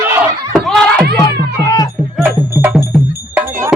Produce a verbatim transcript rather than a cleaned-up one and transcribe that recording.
ஐயோ.